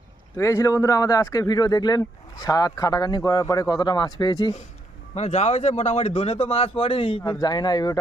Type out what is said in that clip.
তো এই ছিল বন্ধুরা আমাদের আজকে ভিডিও, দেখলেন সারা রাত খাটাখাটনি করার পরে কতটা মাছ পেয়েছি। মানে যা হয়েছে মোটামুটি দোনে তো মাছ পড়েনি। আর জানি না এই ভিডিওটা।